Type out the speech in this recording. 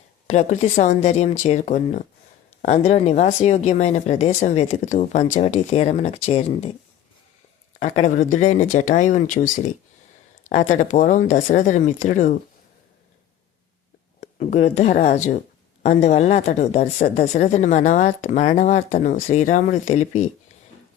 ప్రకృతి సౌందర్యం చేరుకొను. అందులో నివాసయోగ్యమైన ప్రదేశం వెతుకుతూ పంచవటి తీరమునకు చేరింది. అక్కడ వృద్ధుడైన జటాయువును చూసిరి. అతడు పూర్వం దశరథుడి మిత్రుడు గృధ్రరాజు. అందువలన అతడు దశరథుని మరణవార్తను శ్రీరాముడు తెలిపి.